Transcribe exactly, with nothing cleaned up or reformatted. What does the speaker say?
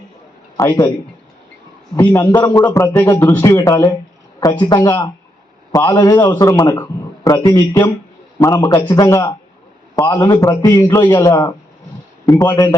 అవుతుంది. దీని అందరం కూడా ప్రత్యేక దృష్టి పెట్టాలి. ఖచ్చితంగా పాలు అనేది అవసరం మనకు. ప్రతినిత్యం మనం ఖచ్చితంగా పాలని ప్రతి ఇంట్లో ఇవాళ ఇంపార్టెంట్.